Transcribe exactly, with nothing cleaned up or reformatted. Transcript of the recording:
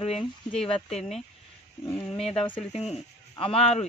ජීවත් වෙන්නේ. මේ දවස්වල ඉතින් අමාරුයි.